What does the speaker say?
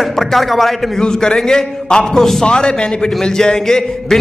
प्रकार का हमारा आइटम यूज करेंगे आपको सारे बेनिफिट मिल जाएंगे।